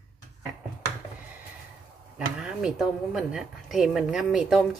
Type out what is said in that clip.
Đó, mì tôm của mình á, thì mình ngâm mì tôm.